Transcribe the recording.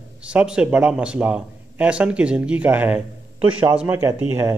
सबसे बड़ा मसला एहसन की ज़िंदगी का है। तो शाज़मा कहती है।